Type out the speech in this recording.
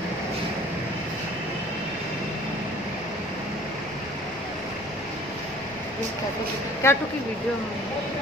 कैटू की वीडियो।